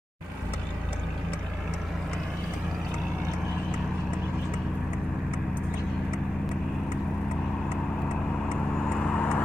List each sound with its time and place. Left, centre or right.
8.8 s vehicle: left